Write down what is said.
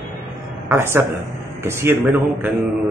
على حسابها. كثير منهم كان.